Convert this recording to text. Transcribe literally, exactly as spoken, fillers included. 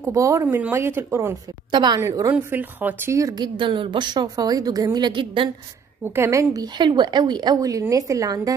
كبار من مية القرنفل. طبعا القرنفل خطير جدا للبشره وفوائده جميلة جدا، وكمان بيحلو قوي قوي للناس اللي عندها.